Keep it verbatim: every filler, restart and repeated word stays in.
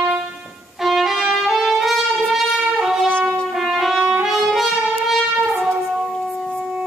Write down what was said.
(no speech)